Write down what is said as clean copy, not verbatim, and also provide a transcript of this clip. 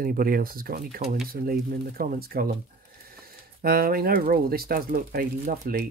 Anybody else has got any comments, and leave them in the comments column. I mean, overall, this does look a lovely,